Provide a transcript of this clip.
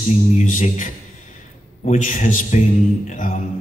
Music, which has been